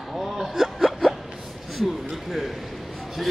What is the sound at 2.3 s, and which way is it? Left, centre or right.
Speech, centre.